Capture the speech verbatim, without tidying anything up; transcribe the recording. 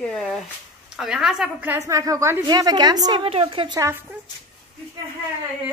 Og jeg har sat på plads, men jeg kan jo godt lige Jeg vil gerne se, hvad du har købt til aften. Vi skal have.